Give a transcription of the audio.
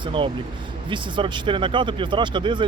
На облік. 244 накату, півторашка, дизель.